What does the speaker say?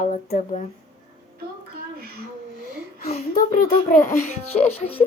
Тебе. Покажу. Добре. Чуєш, а що